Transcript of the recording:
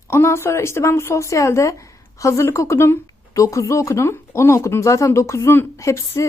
Ondan sonra işte ben bu sosyalde hazırlık okudum. 9'u okudum. 10'u okudum. Zaten 9'un hepsi.